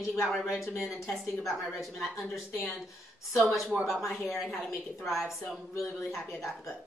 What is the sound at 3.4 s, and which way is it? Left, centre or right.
Speech, centre.